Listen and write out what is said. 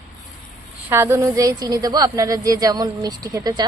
স্বাদ অনুযায়ী চিনি দেবো, আপনারা যে যেমন মিষ্টি খেতে চান।